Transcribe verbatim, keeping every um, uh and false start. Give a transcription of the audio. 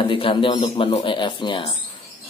Ganti-ganti untuk menu E F-nya.